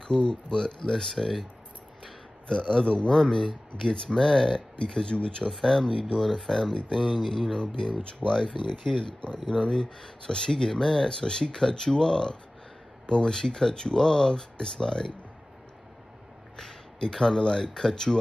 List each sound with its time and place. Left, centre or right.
0.2 s speech: left
1.1 s speech: centre
2.4 s speech: left
4.1 s speech: centre
5.5 s speech: centre
6.2 s speech: centre
6.9 s speech: left
8.2 s speech: left
11.1 s speech: left
16.5 s speech: centre